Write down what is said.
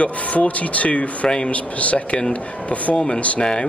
Got 42 frames per second performance now.